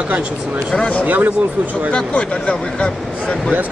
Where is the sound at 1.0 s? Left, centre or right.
Right.